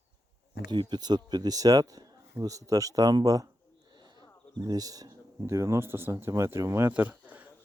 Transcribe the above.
2550, висота штамба десь 90 см, метр.